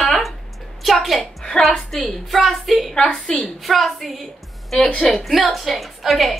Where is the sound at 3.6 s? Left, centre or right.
Centre.